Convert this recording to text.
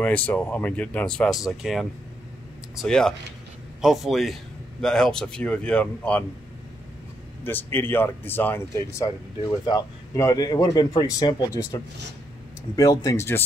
So I'm gonna get it done as fast as I can. So yeah, hopefully that helps a few of you on this idiotic design that they decided to do without, you know, it would have been pretty simple just to build things just